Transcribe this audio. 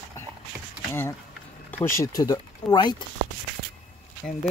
And push it to the right, and